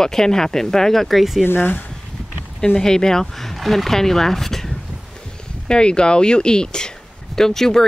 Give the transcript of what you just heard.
What can happen. But I got Gracie in the hay bale, and then Penny left. There you go. You eat. Don't you worry.